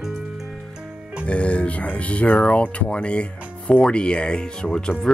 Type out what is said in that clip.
Is 020 40A, so it's a